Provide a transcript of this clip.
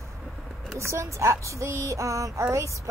This one's actually already